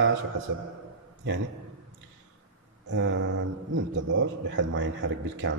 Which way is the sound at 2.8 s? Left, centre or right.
Right.